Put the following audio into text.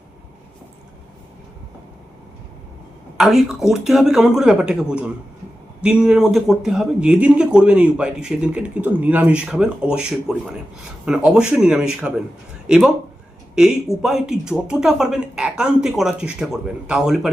আগে করতে হবে কেমন করে ব্যাপারটাকে বুঝুন। 3 দিনের মধ্যে করতে হবে। যেদিনকে করবেন এই উপায়টি সেদিনকে কিন্তু নিরামিষ খাবেন অবশ্যই পরিমাণে, মানে অবশ্যই নিরামিষ খাবেন। এবং এই উপায়টি যতটা পারবেন একান্তে করার চেষ্টা করবেন, তাহলে পারে।